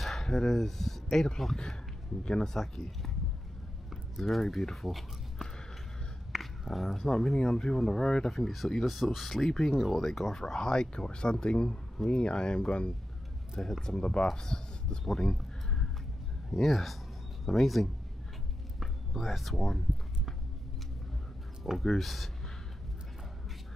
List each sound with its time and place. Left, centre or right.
0.0 s speech: centre
2.5 s speech: centre
6.3 s a sound: centre
6.7 s speech: centre
8.3 s speech: centre; by 12.9 s left
13.6 s speech: centre
13.9 s speech: left
16.4 s speech: centre
21.7 s speech: centre